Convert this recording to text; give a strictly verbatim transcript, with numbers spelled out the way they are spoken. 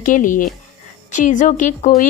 के लिए चीज़ों की कोई।